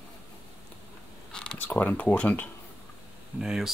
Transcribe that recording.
That's quite important. Now you'll